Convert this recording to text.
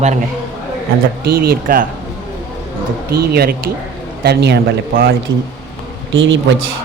பாருங்கள், அந்த டிவி இருக்கா, அந்த டிவி வரைக்கும் தண்ணி நம்பர்ல பாதி டிவி போச்சு.